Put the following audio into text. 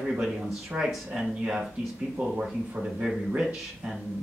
Everybody on strikes, and you have these people working for the very rich, and